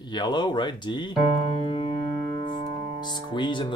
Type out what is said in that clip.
Yellow, right? D. Squeeze in the